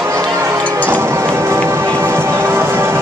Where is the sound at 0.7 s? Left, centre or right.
Right.